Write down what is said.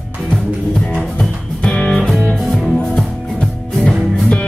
(no speech)